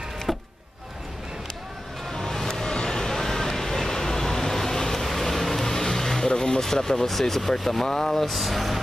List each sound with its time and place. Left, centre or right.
0.3 s a sound: centre
2.1 s vehicle: centre
2.6 s vehicle: left
5.0 s vehicle: centre
6.2 s vehicle: left
6.6 s speech: centre